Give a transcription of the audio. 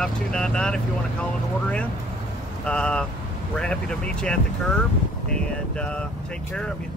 5299 if you want to call an order in. We're happy to meet you at the curb and take care of you.